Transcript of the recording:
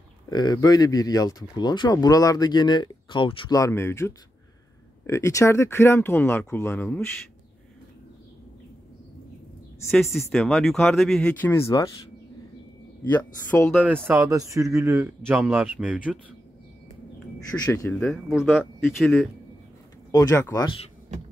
Böyle bir yalıtım kullanılmış ama buralarda gene kauçuklar mevcut. İçeride krem tonlar kullanılmış. Ses sistemi var. Yukarıda bir hekimiz var. Ya, solda ve sağda sürgülü camlar mevcut. Şu şekilde. Burada ikili ocak var.